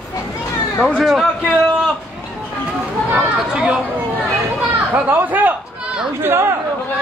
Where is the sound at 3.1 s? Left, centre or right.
Centre.